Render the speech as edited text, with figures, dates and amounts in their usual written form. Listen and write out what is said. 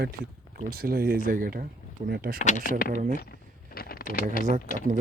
ঠিক করছিল এই জায়গাটা কোনো একটা সমস্যার কারণে। তো দেখা যাক আপনাদের।